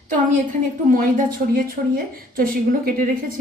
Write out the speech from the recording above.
তো আমি এখানে একটু ময়দা ছড়িয়ে ছড়িয়ে চষিগুলো কেটে রেখেছি।